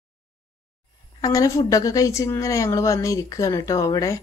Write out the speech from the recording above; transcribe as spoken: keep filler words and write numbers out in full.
അങ്ങനെ ഫുഡൊക്കെ കഴിച്ച് ഇങ്ങനെ ഞങ്ങൾ വന്നിരിക്കുകയാണ് കേട്ടോ അവിടെ.